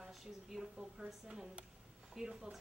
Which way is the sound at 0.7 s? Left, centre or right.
Centre.